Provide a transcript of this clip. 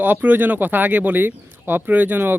অপ্রয়োজনীয় কথা আগে বলি, অপ্রয়োজনীয়।